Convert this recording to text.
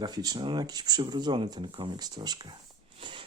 Graficzne. No jakiś przybrudzony ten komiks troszkę.